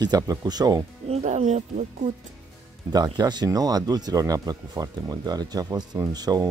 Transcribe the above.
Și ți-a plăcut show-ul? Da, mi-a plăcut. Da, chiar și nouă adulților ne-a plăcut foarte mult, deoarece a fost un show.